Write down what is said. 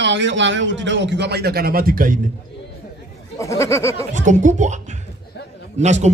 Wage gũtinda ũkiuga maina kana matikaine. Shiko mkubwa na shiko.